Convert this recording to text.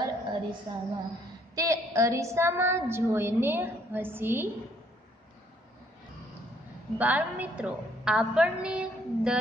અરીસામાં. તે અરીસામાં જોઈને હસી. બાળમિત્રો, આપણને.